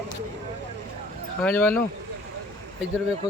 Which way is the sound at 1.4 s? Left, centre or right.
Centre.